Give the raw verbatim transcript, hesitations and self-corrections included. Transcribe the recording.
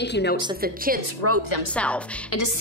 You notes that the kids wrote themselves, and to see.